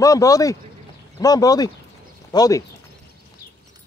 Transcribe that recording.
Come on, Bodhi. Come on, Bodhi. Bodhi.